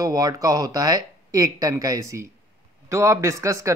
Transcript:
वाट का होता है 1 टन का एसी। तो आप डिस्कस कर।